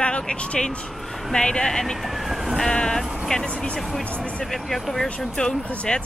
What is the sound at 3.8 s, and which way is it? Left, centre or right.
Speech, centre.